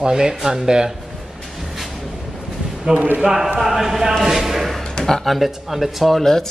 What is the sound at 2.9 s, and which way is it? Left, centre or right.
Speech, right.